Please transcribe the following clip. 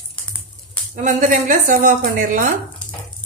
நம்ம இந்த டைமில் ஸ்டவ் ஆஃப் பண்ணிடலாம்.